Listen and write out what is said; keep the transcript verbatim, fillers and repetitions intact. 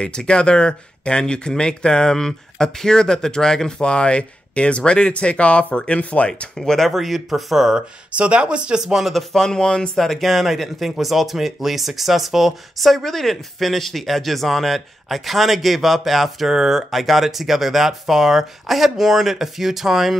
Together, and you can make them appear that the dragonfly is ready to take off or in flight, whatever you'd prefer. So that was just one of the fun ones that, again, I didn't think was ultimately successful. So I really didn't finish the edges on it. I kind of gave up after I got it together that far. I had worn it a few times.